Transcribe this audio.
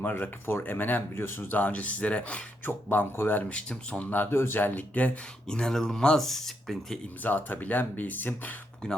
Rocky for M&M, biliyorsunuz daha önce sizlere çok banko vermiştim. Sonlarda özellikle inanılmaz sprinte imza atabilen bir isim. Bugün